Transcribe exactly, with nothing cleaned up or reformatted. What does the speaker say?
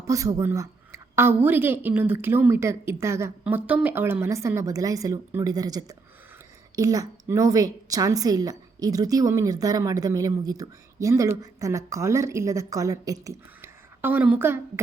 ವಾಪಸ್ ಹೋಗೋಣವಾ? ಆ ಊರಿಗೆ ಇನ್ನೊಂದು ಕಿಲೋಮೀಟರ್ ಇದ್ದಾಗ ಮತ್ತೊಮ್ಮೆ ಅವಳ ಮನಸ್ಸನ್ನು ಬದಲಾಯಿಸಲು ನುಡಿದ ರಜತ್. ಇಲ್ಲ, ನೋ ವೇ, ಚಾನ್ಸೇ ಇಲ್ಲ. ಈ ಧೃತಿ ಒಮ್ಮೆ ನಿರ್ಧಾರ ಮಾಡಿದ ಮೇಲೆ ಮುಗೀತು ಎಂದಳು ತನ್ನ ಕಾಲರ್ ಇಲ್ಲದ ಕಾಲರ್ ಎತ್ತಿ. ಅವನ ಮುಖ.